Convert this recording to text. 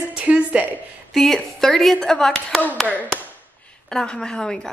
Tuesday, the 30th of October, and I don't have my Halloween costume.